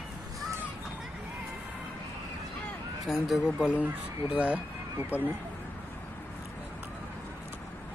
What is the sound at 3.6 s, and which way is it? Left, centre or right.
Speech, right.